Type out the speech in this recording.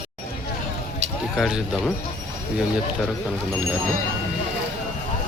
ఈ కార్డు చూద్దాము, ఇది ఏం చెప్తారో కనుక్కుందాం దాన్ని.